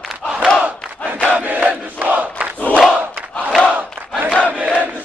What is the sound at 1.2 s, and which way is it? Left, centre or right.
Crowd, right.